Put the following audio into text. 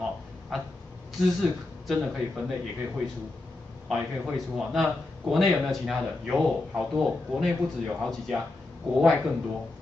啊，知识真的可以分类，也可以汇出，啊，也可以汇出啊。那国内有没有其他的？有，好多，国内不止有好几家，国外更多。